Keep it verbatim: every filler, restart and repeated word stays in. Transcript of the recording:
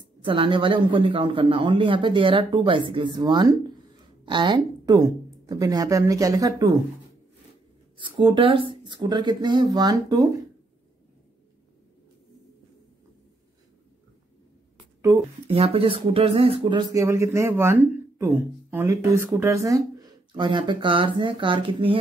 चलाने वाले उनको नहीं काउंट करना। ओनली यहाँ पे there are two bicycles, one and two. तो फिर यहाँ पे हमने क्या लिखा, to. Scooters, scooter कितने हैं, one two to. यहाँ पे जो स्कूटर्स हैं, स्कूटर्स केवल कितने हैं, one two, only two scooters हैं। और यहाँ पे कार्स हैं, कार कितनी है?